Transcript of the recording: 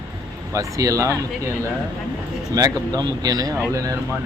பசியெல்லாம் முக்கியம் இல்லை, மேக்கப் தான் முக்கியம்னு அவ்வளோ நேரமாக.